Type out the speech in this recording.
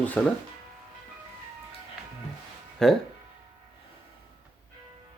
Sana? He?